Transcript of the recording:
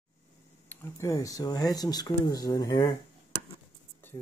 Okay, so I had some screws in here to